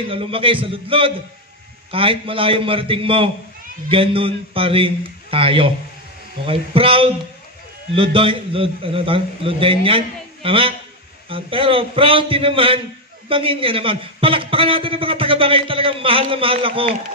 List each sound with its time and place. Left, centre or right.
0.1 s a man's voice: right